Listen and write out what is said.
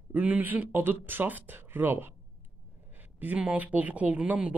Ürünümüzün adı Trust Rava. Bizim mouse bozuk olduğundan bu.